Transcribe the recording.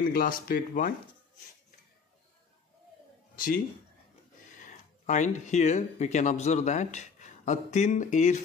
Glass plate by G, and here we can observe that a thin air.